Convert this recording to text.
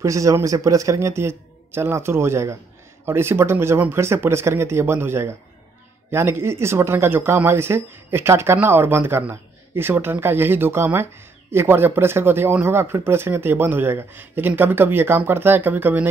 फिर से जब हम इसे प्रेस करेंगे तो ये चलना शुरू हो जाएगा और इसी बटन को जब हम फिर से प्रेस करेंगे तो ये बंद हो जाएगा। यानी कि इस बटन का जो काम है इसे स्टार्ट करना और बंद करना, इस बटन का यही दो काम है। एक बार जब प्रेस करेंगे तो ये ऑन होगा, फिर प्रेस करेंगे तो ये बंद हो जाएगा। लेकिन कभी कभी ये काम करता है, कभी कभी नहीं।